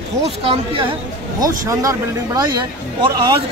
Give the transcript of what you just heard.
ठोस काम किया है, बहुत शानदार बिल्डिंग बनाई है और आज।